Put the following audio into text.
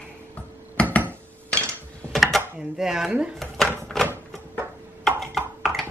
And then